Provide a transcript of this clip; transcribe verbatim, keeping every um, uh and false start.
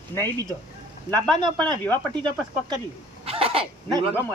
નહીં બીજો લાવવાનો, પણ આ વિવાહ પટી જાય પછી કોક કરી. ના, વિવાહ.